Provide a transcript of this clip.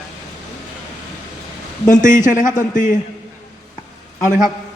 ดนตรีเชิญเลยครับดนตรี เอาเลยครับ